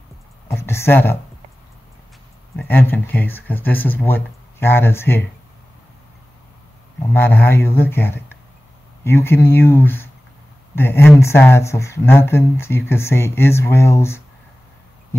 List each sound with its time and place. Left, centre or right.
0.5 s a sound: centre
2.5 s speech: centre
7.0 s speech: centre